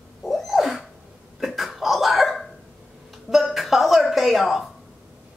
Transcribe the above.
Ooh, the color payoff.